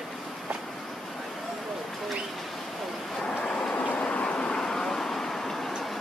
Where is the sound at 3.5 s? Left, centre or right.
Centre.